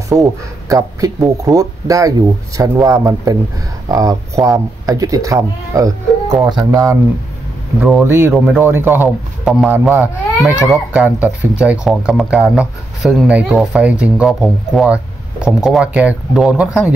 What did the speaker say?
สู้กับพิทบูลครูซได้อยู่ ฉันว่ามันเป็น ความอายุติธรรม ก็ทางด้าน โรลี่โรเมโรนี่ก็ประมาณว่าไม่เคารพการตัดสินใจของกรรมการเนาะซึ่งในตัวไฟจริงๆก็ผมก็ว่าแกโดนค่อนข้าง